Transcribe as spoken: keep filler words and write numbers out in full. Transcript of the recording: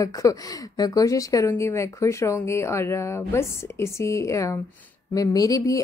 को, मैं कोशिश करूँगी, मैं खुश रहूँगी और बस इसी में मेरी भी।